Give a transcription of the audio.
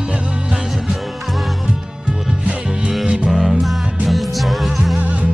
About the things I go through. You would've never realized if I never told you.